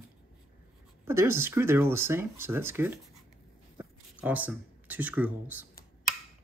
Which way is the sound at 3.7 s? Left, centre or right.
Centre.